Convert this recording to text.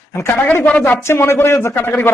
কাটাকাটি করা যাচ্ছে মনে করে কাটাকাটি করা।